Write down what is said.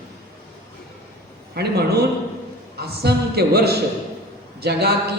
आणि म्हणून असंख्य वर्ष जगातल्या.